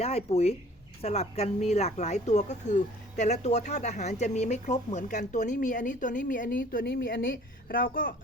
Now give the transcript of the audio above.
ได้ปุ๋ยสลับกันมีหลากหลายตัวก็คือ แต่ละตัวธาตุอาหารจะมีไม่ครบเหมือนกันตัวนี้มีอันนี้ตัวนี้มีอันนี้ตัวนี้มีอันนี้ เราก็